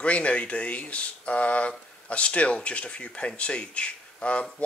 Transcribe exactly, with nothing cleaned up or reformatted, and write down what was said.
Green L E Ds uh, are still just a few pence each. Um,